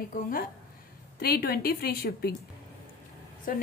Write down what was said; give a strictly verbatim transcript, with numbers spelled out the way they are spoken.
பண்ணிக்கோங்க. Three twenty free shipping. So.